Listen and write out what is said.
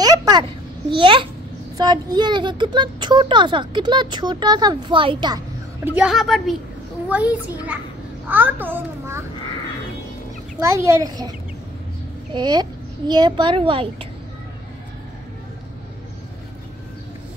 ये पर ये साथ ये देखिए कितना छोटा सा वाइट है। और यहाँ पर भी वही सीन है। आओ तो मम्मा गाइस ये देखें, ये पर वाइट।